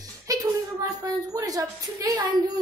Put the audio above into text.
Hey Tony the Blast fans, what is up? Today I'm doing